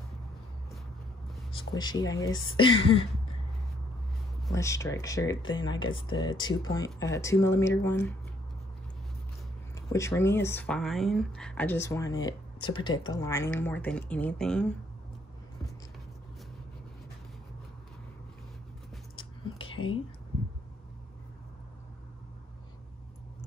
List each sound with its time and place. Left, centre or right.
1.5 s speech: centre
4.5 s speech: centre
9.8 s speech: centre
19.7 s whispering: left